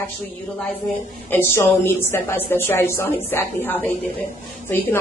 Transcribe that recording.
Actually utilizing it and showing me the step-by-step strategies on exactly how they did it. So you can